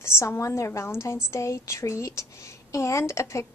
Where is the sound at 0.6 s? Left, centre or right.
Left.